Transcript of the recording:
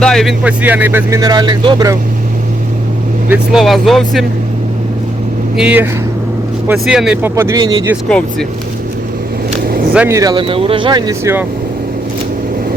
Він посіяний без мінеральних добрив. Від слова зовсім. І посіяний по подвійній дисковці. Заміряли ми урожайність його.